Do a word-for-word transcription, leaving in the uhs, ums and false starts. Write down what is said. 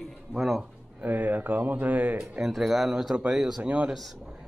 Bueno, eh, acabamos de entregar nuestro pedido, señores.